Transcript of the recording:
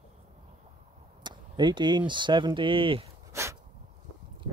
1870.